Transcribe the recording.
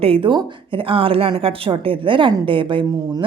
ചെയ്തു. ആറിലാണ് cut short ചെയ്തത്. 2/3.